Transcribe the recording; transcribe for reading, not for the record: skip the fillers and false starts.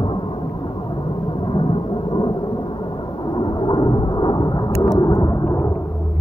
(no speech)